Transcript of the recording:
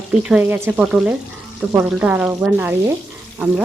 পিঠ হয়ে গেছে পটলের। তো পটলটা আরও একবার নাড়িয়ে আমরা।